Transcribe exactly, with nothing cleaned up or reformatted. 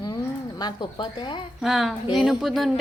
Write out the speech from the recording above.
మన పప్పు అయితే మినుపుతుంటే.